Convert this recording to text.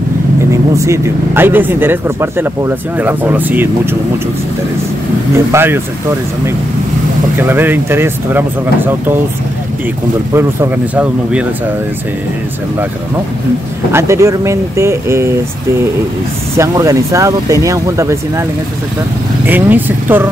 En ningún sitio. ¿Hay desinterés por parte de la población? De la población, sí, mucho, mucho desinterés. En varios sectores, amigo. Porque al haber interés estuviéramos organizados todos y cuando el pueblo está organizado no hubiera ese lacra, ¿no? Anteriormente se han organizado, tenían junta vecinal en este sector. En mi sector.